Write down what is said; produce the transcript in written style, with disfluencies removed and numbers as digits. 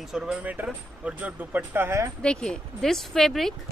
300 रुपए मीटर। और जो दुपट्टा है देखिए this fabric.